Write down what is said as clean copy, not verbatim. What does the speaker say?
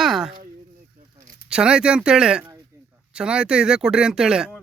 ಚೆನ್ನಾಗೈತೆ ಅಂತೇಳಿ, ಚೆನ್ನಾಗೈತೆ, ಇದೇ ಕೊಡ್ರಿ ಅಂತೇಳಿ.